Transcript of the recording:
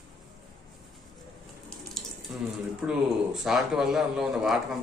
ఇప్పుడు సాల్ట్ వల్ల అందులో ఉన్న వాటర్.